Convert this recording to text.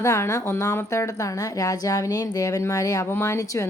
അതാണ് ഒന്നാമത്തേടത്താണ് രാജാവിനെയും ദേവന്മാരെയും അപമാനിച്ചു.